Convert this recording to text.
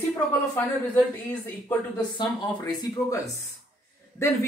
Reciprocal of final result is equal to the sum of reciprocals. Then we